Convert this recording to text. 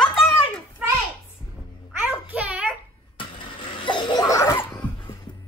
Rub that on your face. I don't care.